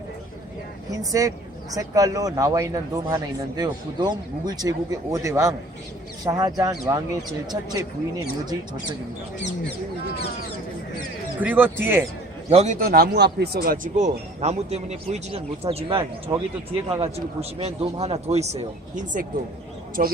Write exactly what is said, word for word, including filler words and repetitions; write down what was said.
흰색 색깔로 나와 있는 돔 하나 있는데요. 그 돔 무굴 제국의 오대 왕 샤하잔 왕의 제일 첫째 부인의 묘지 저쪽입니다. 그리고 뒤에 여기도 나무 앞에 있어가지고 나무 때문에 보이지는 못하지만 저기도 뒤에 가가지고 보시면 돔 하나 더 있어요. 흰색 돔. 저기.